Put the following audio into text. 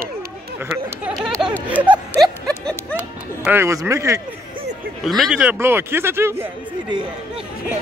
Hey, was Mickey just blow a kiss at you? Yes, he did.